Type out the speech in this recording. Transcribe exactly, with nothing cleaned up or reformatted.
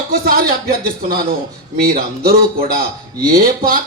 ఒక్కసారి అభ్యర్థిస్తున్నాను, మీరందరూ కూడా ఏ పార్టీ.